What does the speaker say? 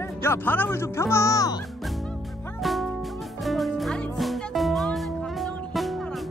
야, 바람을 좀 펴봐. 아니, 진짜 좋아하는 감정을 이입하라고.